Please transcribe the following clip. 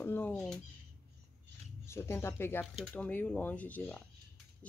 Deixa eu tentar pegar porque eu tô meio longe de lá.